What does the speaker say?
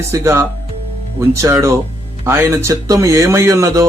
ఉంచాడో, ఆయన చిత్తం ఏమై ఉన్నదో.